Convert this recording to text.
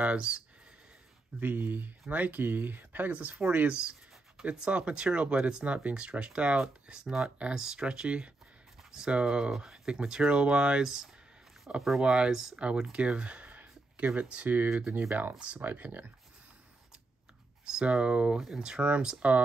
As the Nike Pegasus 40 is, it's soft material, but it's not being stretched out. It's not as stretchy. So I think material wise, upper wise, I would give it to the New Balance, in my opinion. So in terms of